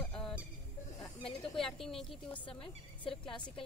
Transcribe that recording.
मैंने तो कोई एक्टिंग नहीं की थी उस समय, सिर्फ क्लासिकल।